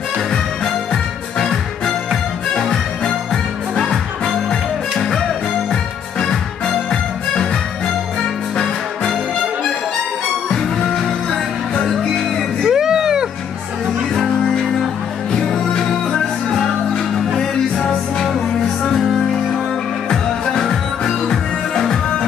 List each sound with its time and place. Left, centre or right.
1.4 s music: centre
4.5 s music: centre
10.5 s music: centre
12.7 s music: centre
14.1 s music: centre